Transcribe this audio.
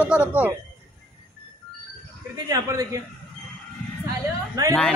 रुको रुको। कृति जी यहाँ पर देखिए। नहीं।